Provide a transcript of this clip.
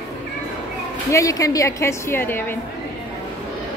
Yeah, you can be a cashier, Devin.